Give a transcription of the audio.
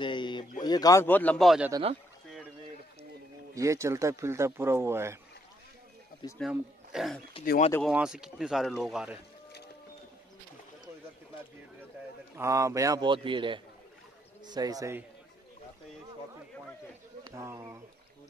ये घास बहुत लंबा हो जाता है ना, ये चलता फिरता पूरा हुआ है। अब इसमें हम वहाँ देखो, वहाँ से कितने सारे लोग आ रहे हैं। हाँ भैया बहुत भीड़ है। सही सही। हाँ।